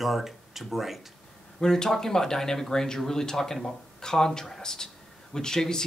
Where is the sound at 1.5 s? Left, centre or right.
Centre.